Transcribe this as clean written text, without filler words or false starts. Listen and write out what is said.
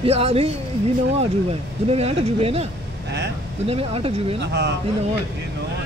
ये अरे ये नवा अजूबा है, दुनिया में 8 अजूबे है ना? हैं? दुनिया में 8 अजूबे है ना? हाँ। ये नवा है। ये नवा।